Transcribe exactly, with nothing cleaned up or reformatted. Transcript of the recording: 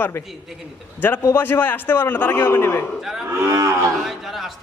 পারবে। জি, দেখে নিতে পারবে। যারা প্রবাসী ভাই আসতে পারবে না, তারা কিভাবে নেবে? যারা ভাই যারা আসতে।